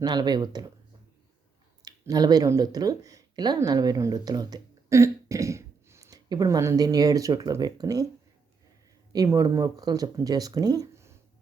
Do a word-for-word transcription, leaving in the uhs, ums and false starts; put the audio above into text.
నలభై ఒత్తులు, నలభై రెండు ఒత్తులు, ఇలా నలభై రెండు ఒత్తులు అవుతాయి. ఇప్పుడు మనం దీన్ని ఏడు చోట్ల పెట్టుకుని ఈ మూడు ముక్కలు చొప్పున చేసుకుని.